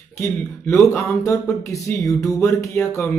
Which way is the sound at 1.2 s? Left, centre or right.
Left.